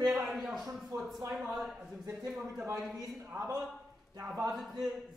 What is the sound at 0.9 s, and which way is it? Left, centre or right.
Speech, right.